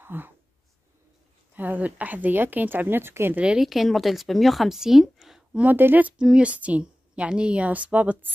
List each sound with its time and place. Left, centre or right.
0.0 s speech: right
1.5 s a woman's voice: right
3.5 s a woman's voice: centre
5.6 s a woman's voice: right
6.1 s a woman's voice: centre